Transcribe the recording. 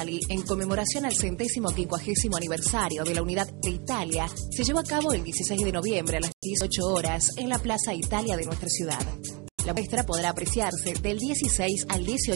En conmemoración al 150.º aniversario de la Unidad de Italia, se llevó a cabo el 16 de noviembre a las 18 horas en la Plaza Italia de nuestra ciudad. La muestra podrá apreciarse del 16 al 18.